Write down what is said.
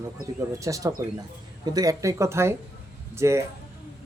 ক্ষতি করবার চেষ্টা করি না। কিন্তু একটাই কথাই যে।